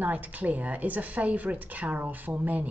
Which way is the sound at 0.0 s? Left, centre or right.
Right.